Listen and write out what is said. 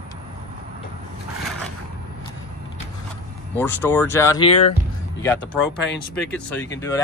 More storage out here. You got the propane spigot so you can do it